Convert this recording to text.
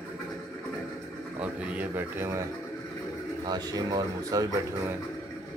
और फिर ये बैठे हुए हैं हाशिम और मूसा भी बैठे हुए हैं।